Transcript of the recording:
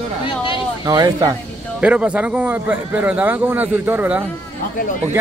No, esta. Pero pasaron como, pero andaban con un suscriptor, ¿verdad? ¿Con quién?